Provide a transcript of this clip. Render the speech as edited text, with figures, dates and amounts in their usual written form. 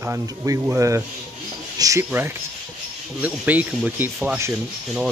And we were shipwrecked. A little beacon would keep flashing in order.